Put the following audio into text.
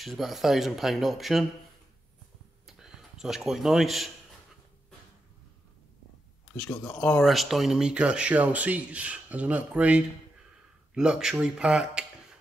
Which is about £1,000 option. So that's quite nice. It's got the RS Dinamica shell seats as an upgrade. Luxury pack.